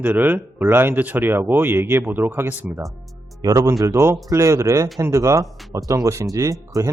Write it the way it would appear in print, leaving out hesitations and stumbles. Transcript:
Hand를 블라인드 처리하고 얘기해 보도록 하겠습니다. 여러분들도 플레이어들의 hand가 어떤 것인지 그